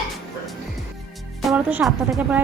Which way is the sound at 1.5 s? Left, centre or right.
Centre.